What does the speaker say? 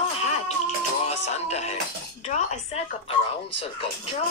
A hat. Draw a Santa hat. Draw a circle. A round circle. Draw.